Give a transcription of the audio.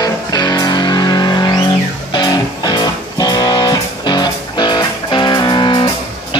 (no speech)